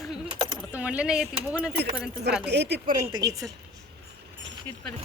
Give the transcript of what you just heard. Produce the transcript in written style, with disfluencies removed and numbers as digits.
तू म्हणले नाही येते, बघू ना तिथपर्यंत चालू. बरं, हे तिथपर्यंत घे, चल. तिथपर्यंत.